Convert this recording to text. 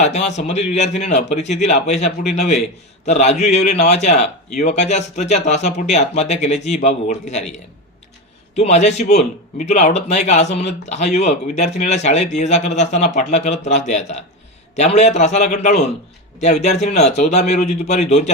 तेव्हा संबंधित विद्यार्थिनीनं परीक्षेतील अपयशापोटी नव्हे तर राजू येवले नावाच्या युवकाच्या सततच्या त्रासापोटी आत्महत्या केल्याची ही बाब उघडकीस आली आहे. तू माझ्याशी बोल, मी तुला आवडत नाही का, असं म्हणत हा युवक विद्यार्थिनीला शाळेत ये जा करत असताना पाठलाग करत त्रास द्यायचा. त्यामुळे या त्रासाला कंटाळून त्या विद्यार्थिनीनं 14 मे रोजी दुपारी 2च्या.